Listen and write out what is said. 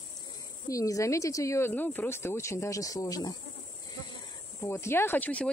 И не заметить ее, ну, просто очень даже сложно. Вот, я хочу сегодня.